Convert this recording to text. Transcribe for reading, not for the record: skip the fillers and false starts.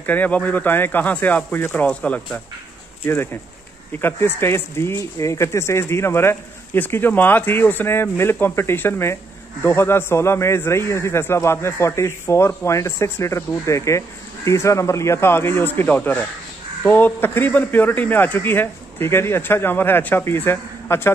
करें। अब आप मुझे बताएं कहाँ से आपको ये क्रॉस का लगता है। ये देखें 3123D, 3123D number है। इसकी जो माँ थी उसने मिल्क कंपटीशन में 2016 में ज़रई यूनिवर्सिटी फैसलाबाद में 44.6 लीटर दूध दे के तीसरा नंबर लिया था। आगे ये उसकी डॉटर है, तो तकरीबन प्योरिटी में आ चुकी है। ठीक है जी, अच्छा जानवर है, अच्छा पीस है, अच्छा।